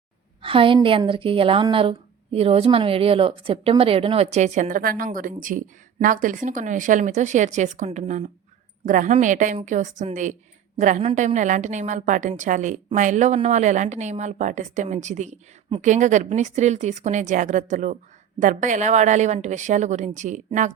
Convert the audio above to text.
Hi అండి అందరికీ, ఎలా ఉన్నారు? ఈరోజు మన వీడియోలో సెప్టెంబర్ 7న వచ్చే చంద్రగ్రహణం గురించి నాకు తెలిసిన కొన్ని విషయాలు మీతో షేర్ చేసుకుంటున్నాను. గ్రహణం ఏ టైంకి వస్తుంది, గ్రహణం టైంలో ఎలాంటి నియమాలు పాటించాలి, మా ఇల్లు ఉన్న వాళ్ళు ఎలాంటి నియమాలు పాటిస్తే మంచిది, ముఖ్యంగా గర్భిణీ స్త్రీలు తీసుకునే జాగ్రత్తలు, దర్భ ఎలా వాడాలి వంటి విషయాల గురించి నాకు